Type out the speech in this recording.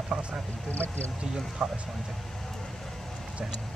ថតស្អាតធ្វើម៉េចយើងព្យាយាមថតឲ្យស្មើចេះចា។